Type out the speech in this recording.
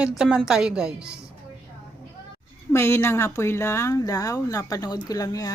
Naman tayo, guys. Mahinang apoy lang daw. Napanood ko lang yan.